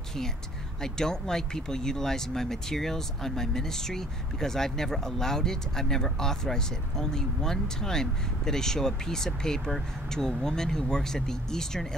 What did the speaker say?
Can't. I don't like people utilizing my materials on my ministry because I've never allowed it. I've never authorized it. Only one time did I show a piece of paper to a woman who works at the Eastern